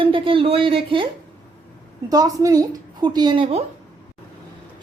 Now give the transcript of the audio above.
ফ্লেমটাকে লোয়ে রেখে 10 মিনিট ফুটিয়ে নেব।